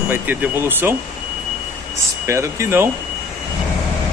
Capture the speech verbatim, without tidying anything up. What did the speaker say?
Vai ter devolução? Espero que não.